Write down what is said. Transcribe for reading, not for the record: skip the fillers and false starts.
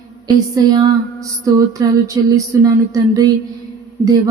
యేసయ్యా, స్తోత్రాలు చెల్లిస్తున్నాను తండ్రి. దేవా.